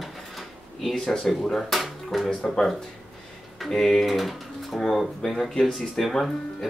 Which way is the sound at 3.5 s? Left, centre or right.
Centre.